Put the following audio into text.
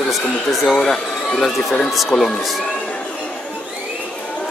Los comités de obra de las diferentes colonias.